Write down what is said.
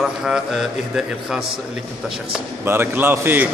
صراحة إهدائي الخاص لك أنت شخصيا. بارك الله فيك.